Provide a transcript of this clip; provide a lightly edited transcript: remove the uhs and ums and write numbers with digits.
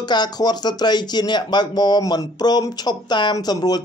ការឃាត់ស្ត្រីជាអ្នកបើកបរមិនព្រមឈប់តាមសម្រួល។